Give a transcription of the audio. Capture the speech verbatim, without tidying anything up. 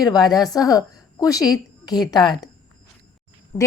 आशीर्वादासह कुशीत घेतात.